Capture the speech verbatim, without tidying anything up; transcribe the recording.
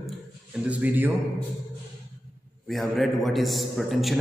In this video, we have read what is potential.